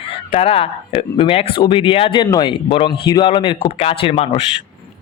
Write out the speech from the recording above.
তারা ম্যাক্স অভি রিয়াজের নয়, বরং হিরো আলমের খুব কাছের মানুষ।